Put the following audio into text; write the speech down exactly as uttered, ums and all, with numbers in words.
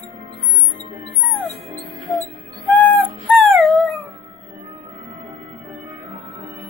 (no speech)